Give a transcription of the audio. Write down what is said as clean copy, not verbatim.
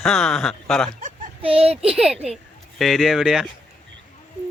ആ, പറ. പേര് എവിടെയാ?